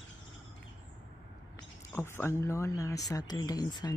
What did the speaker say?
Off ang Lola, Saturday and Sunday.